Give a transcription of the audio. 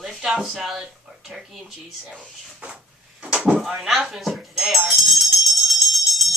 Liftoff salad or turkey and cheese sandwich. Our announcements for today are.